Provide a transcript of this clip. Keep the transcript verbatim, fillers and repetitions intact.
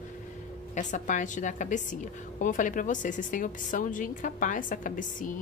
Essa parte da cabecinha. Como eu falei pra vocês, vocês têm a opção de encapar essa cabecinha.